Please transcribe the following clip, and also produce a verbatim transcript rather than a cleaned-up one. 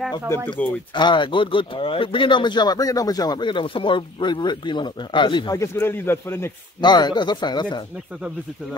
Of them to go with. All right, good, good. All right. Bring it down, Miss Jama. Bring it down, Miss Jama. Bring it down. Some more red, red, green one up there. All right, leave it. I guess we're gonna leave that for the next. All right, that's fine. That's fine. next, Next set of visitors.